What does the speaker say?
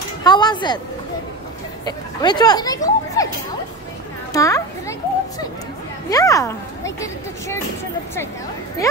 How was it? Which one? Did I go upside down? Huh? Did I go upside down? Yeah. Like, did the chair turn upside down? Yeah.